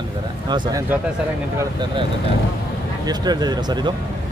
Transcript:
ಹಾಂ ಸರ್. ಜೊತೆ ಸರಿಯಾಗಿ ನಿಂತ್ಕೊಳ್ಳುತ್ತೆ ಅಂದರೆ ಜೊತೆ. ಎಷ್ಟು ಹೇಳ್ತಾ ಇದ್ದೀರಾ ಸರ್ ಇದು?